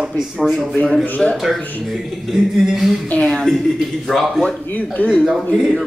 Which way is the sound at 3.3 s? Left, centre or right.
Centre.